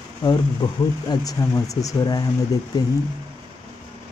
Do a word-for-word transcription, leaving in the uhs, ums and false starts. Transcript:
और बहुत अच्छा महसूस हो रहा है हमें देखते ही।